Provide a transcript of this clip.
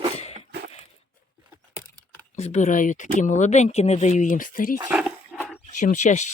Збираю такі молоденькі, не даю їм старіти. Чим чаще.